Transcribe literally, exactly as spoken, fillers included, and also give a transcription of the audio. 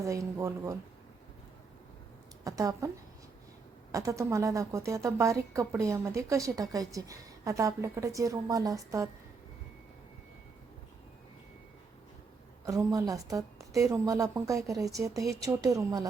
जाईल गोल गोल. आता आपण आता तुम्हाला दाखवते आता बारीक कपडे यामध्ये कसे टाकायचे. आता आपल्याकडे जे रुमाल असतात रुमाल असतात ते रुमाल आपण काय करायचे, आता हे छोटे रुमाल.